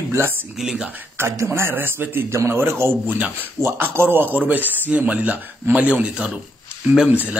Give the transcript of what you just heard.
Bila sen kelen kan ka jamana respecter, jamana wɛrɛ k'aw bonya. Wa accord o accord bɛ signé Mali la, maliyɛnw de ta don. N bɛ misaliya.